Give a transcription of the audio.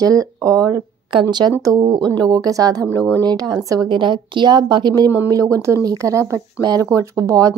और कंचन, तो उन लोगों के साथ हम लोगों ने डांस वगैरह किया। बाकी मेरी मम्मी लोगों ने तो नहीं करा, बट मेरे को बहुत।